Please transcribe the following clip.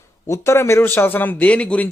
ఉత్తర మెరూర్ శాసనం దేని గురించి?